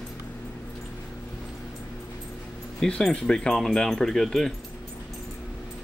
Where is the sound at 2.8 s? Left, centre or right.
Centre.